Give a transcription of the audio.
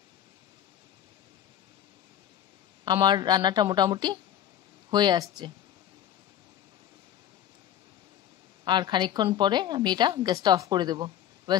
আমার রান্নাটা মোটামুটি হয়ে আসছে। আর খানিকক্ষণ পরে আমি এটা গ্যাসটা অফ করে দেবো। এবার।